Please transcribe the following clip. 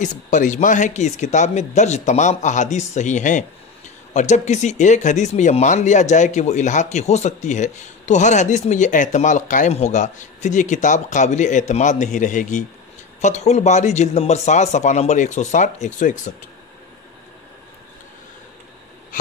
इस पर इजमा है कि इस किताब में दर्ज तमाम अहादीस सही हैं, और जब किसी एक हदीस में यह मान लिया जाए कि वो इल्हाकी हो सकती है तो हर हदीस में यह एहतमाल कायम होगा, फिर ये किताब काबिल एतमाद नहीं रहेगी। फ़तहुल बारी जिल्द नंबर 7 सफ़ा नंबर 160 161।